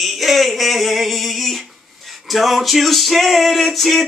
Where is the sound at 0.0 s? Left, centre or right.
Centre.